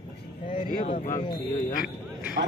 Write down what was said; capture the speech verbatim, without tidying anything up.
अरे बाबा।